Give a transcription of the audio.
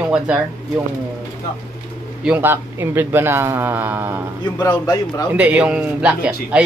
Yung what, sir? Yung cock inbred ba na Yung brown ba? Yung brown? Hindi, yung black yan. Ay,